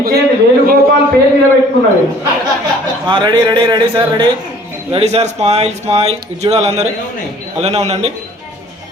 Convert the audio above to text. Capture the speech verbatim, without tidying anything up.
ఇంకేంది, వేణుగోపాల్ పేరు నిలబెట్టుకున్నది. Ready ready ready sir, ready ready sir. Smile smile. ఇటు చూడాలి అందరూ, అలానే ఉండండి.